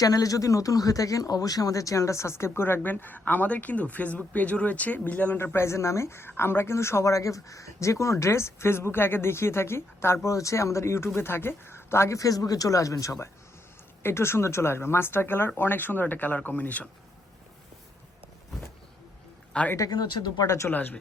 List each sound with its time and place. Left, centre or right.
0.0 s speech: left
5.5 s speech: left
10.2 s speech: left
14.0 s speech: left
19.5 s speech: centre
19.9 s speech: left
20.7 s speech: left